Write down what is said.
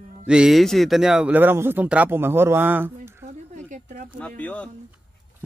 Sí, tenía, le hubiéramos puesto un trapo mejor, va. Mejor, yo para qué trapo. Más peor.